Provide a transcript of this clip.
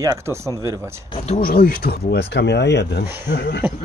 Jak to stąd wyrwać? Dużo ich tu. WSK miała jeden.